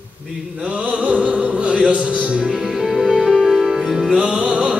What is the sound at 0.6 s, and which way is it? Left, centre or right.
Music, right.